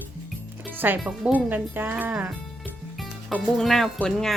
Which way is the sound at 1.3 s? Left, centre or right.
Right.